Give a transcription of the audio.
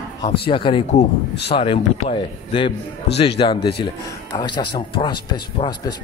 Hamsia care e cu sare în butoaie de zeci de ani de zile. Dar ăștia sunt proaspeți, proaspeți.